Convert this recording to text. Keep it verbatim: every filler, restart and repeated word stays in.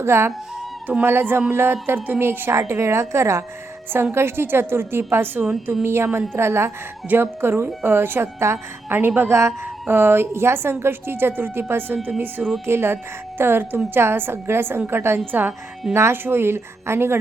बघा, तुम्हाला जमलं तर तुम्ही एकशे आठ वेळा करा. संकष्टी चतुर्थीपासून तुम्ही या मंत्राला जप करू शकता. आणि बघा, ह्या संकष्टी चतुर्थीपासून तुम्ही सुरू केलं तर तुमच्या सगळ्या संकटांचा नाश होईल आणि गण.